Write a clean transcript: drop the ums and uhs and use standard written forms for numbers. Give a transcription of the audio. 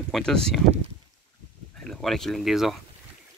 Conta assim, ó. Olha que lindeza, ó.